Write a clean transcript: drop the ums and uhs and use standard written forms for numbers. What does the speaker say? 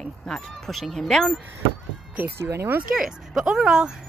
Not pushing him down, in case anyone was curious. But overall,